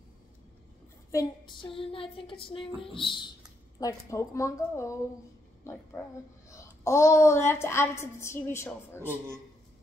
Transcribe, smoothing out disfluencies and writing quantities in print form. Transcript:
Vincent, I think its name is. Like Pokemon Go. Like, bruh. Oh, they have to add it to the TV show first. Mm-hmm.